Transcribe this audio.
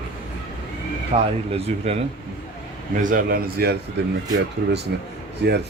Tahir'le Zühre'nin mezarlarını ziyaret edebilmek veya türbesini ziyaret.